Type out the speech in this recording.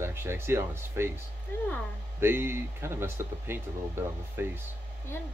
Actually, I see it on his face. I know. They kind of messed up the paint a little bit on the face. And